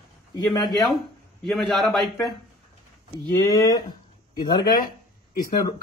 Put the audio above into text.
ये मैं गया हूं, ये मैं जा रहा बाइक पे, ये इधर गए, इसने।